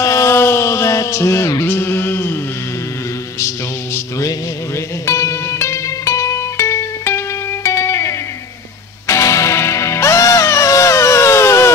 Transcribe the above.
That tombstone red.